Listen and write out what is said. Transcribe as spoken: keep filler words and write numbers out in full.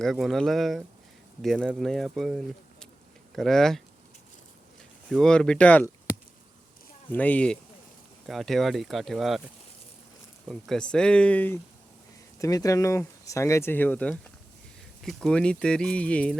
का कोणाला देणार नाही आपण. करा प्युअर बिटाल नाही आहे, काठेवाडी काठेवाड. पण कसं आहे तर मित्रांनो, सांगायचं हे होतं की कोणीतरी येणार.